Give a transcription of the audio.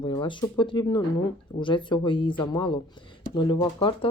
Що потрібно, ну, вже цього їй замало. Нульова карта.